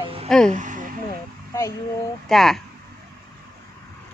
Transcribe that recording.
เออ สูบมือไปอยู่ จ้า